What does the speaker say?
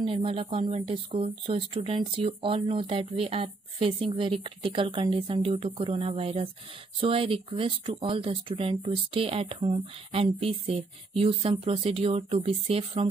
Nirmala Convent School. So students, you all know that we are facing very critical condition due to coronavirus. So I request to all the students to stay at home and be safe. Use some procedure to be safe from